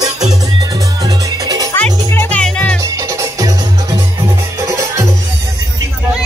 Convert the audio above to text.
अरे तिकडे काय ना.